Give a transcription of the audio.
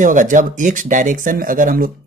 होगा, जब x direction में अगर हम लोग।